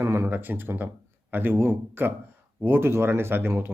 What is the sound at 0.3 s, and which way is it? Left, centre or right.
Speech, right.